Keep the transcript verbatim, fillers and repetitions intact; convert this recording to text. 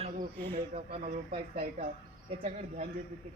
कोणाजवळ कोण आहे का, कोणाजवळ पैसा आहे का, त्याच्याकडे ध्यान देते ते.